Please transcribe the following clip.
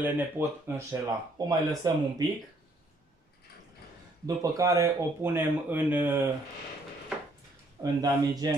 Ne pot înșela. O mai lăsăm un pic, după care o punem în damigen.